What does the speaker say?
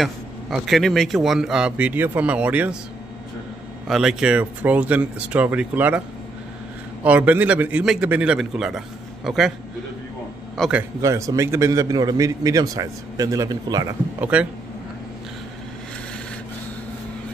Can you make one video for my audience? Sure. Like a frozen strawberry colada or vanilla bean. You make the vanilla bean colada, okay? Whatever you want. Okay, go ahead. So make the vanilla bean order, medium size vanilla bean colada, okay?